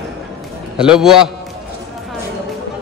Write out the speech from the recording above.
Hello बुआ।